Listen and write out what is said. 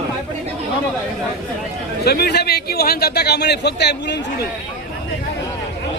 समीर साहेब, एकही वाहन जाता कामा नये, फक्त ॲम्ब्युलन्स सोडून.